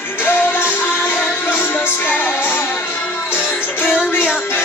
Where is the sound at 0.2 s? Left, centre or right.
Left.